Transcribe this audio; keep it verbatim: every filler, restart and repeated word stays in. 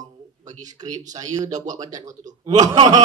Bagi skrip, saya dah buat badan waktu tu. Wow.